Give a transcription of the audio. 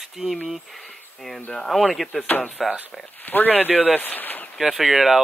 Steamy, and I want to get this done fast, man. We're gonna do this, gonna figure it out.